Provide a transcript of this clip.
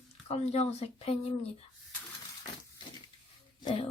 검정색 펜입니다. 네.